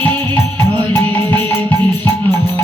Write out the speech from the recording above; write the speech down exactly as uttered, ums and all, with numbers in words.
Hare Krishna.